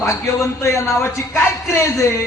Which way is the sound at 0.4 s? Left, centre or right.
Left.